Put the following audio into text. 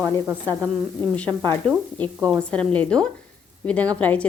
ఒక సగం నిమిషం పాటు, ఎక్కువ అవసరం లేదు. ఈ విధంగా ఫ్రై.